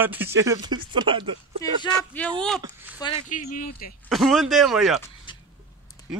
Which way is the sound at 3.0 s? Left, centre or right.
Centre.